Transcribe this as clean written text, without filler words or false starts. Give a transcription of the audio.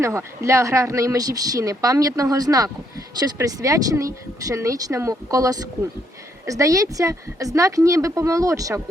Для аграрної Межівщини пам'ятного знаку, що присвячений пшеничному колоску. Здається, знак ніби помолодшав.